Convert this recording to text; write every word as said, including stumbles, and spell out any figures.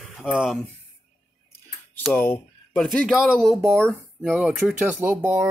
Um, so, but if you got a low bar, you know, a True Test low bar.